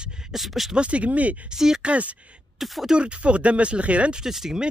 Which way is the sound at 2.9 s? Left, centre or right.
Right.